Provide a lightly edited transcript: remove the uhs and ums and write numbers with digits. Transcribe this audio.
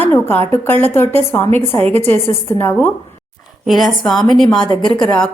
నువ్వు కాటుకళ్ళతోటే స్వామికి సైగ చేసేస్తున్నావు, ఇలా స్వామిని మా దగ్గరకు.